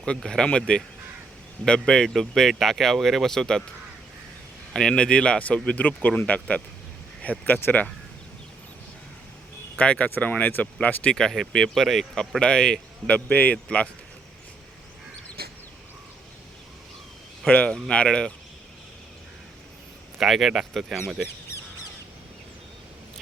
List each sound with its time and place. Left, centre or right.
0.3 s speech: centre
1.9 s speech: centre
4.7 s speech: centre; by 7.9 s left
9.7 s speech: left
11.1 s speech: centre
17.7 s speech: centre
20.1 s speech: centre